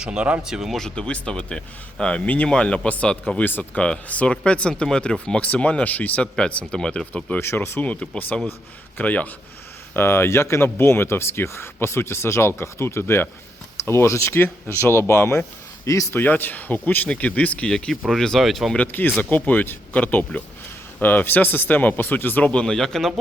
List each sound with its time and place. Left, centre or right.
0.0 s speech: centre
0.8 s speech: centre
6.3 s speech: centre
7.3 s speech: left
7.8 s speech: centre
18.9 s speech: left; by 23.1 s centre